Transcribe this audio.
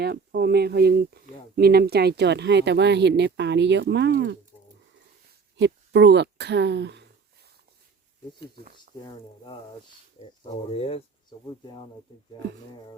พ่อแม่เขายังมีน้ำใจจอดให้แต่ว่าเห็ดในป่านี่เยอะมาก เห็ดปลวกค่ะ This is just staring at us. Oh, it is? So we're down, I think, down there.